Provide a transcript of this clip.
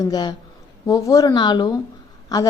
ஒவ்வொரு நாளும் அதை.